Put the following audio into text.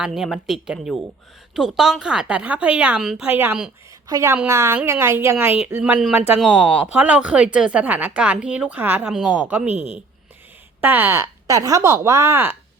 อันเนี่ยมันติดกันอยู่ ถูกต้องค่ะ แต่ถ้าพยายาม พยายามพยายามง้างยังไงยังไงมันจะงอ เพราะเราเคยเจอสถานการณ์ที่ลูกค้าทำงอก็มี แต่ถ้าบอกว่า